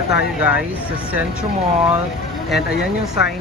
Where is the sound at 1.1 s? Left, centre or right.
Centre.